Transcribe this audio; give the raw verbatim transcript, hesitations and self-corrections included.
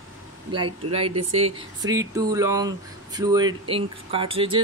Like to write, they say free two long fluid ink cartridges.